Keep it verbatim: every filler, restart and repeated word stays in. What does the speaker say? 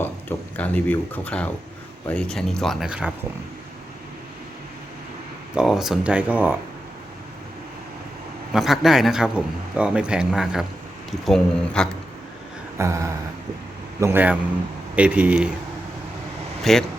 จบการรีวิวคร่าวๆ ไว้แค่นี้ก่อนนะครับผม ก็สนใจก็ มาพักได้นะครับผมก็ไม่แพงมากครับ ที่พงพัก โรงแรม เอ พี เพชร